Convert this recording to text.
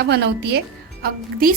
बनवतीये. अगदी.